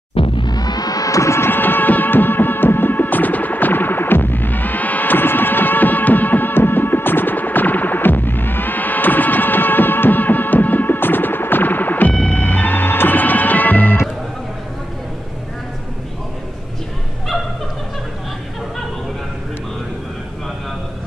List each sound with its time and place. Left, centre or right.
1.1 s music: left
1.4 s music: left